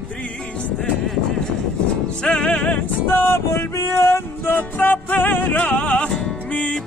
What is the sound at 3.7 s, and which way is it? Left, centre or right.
Music, left.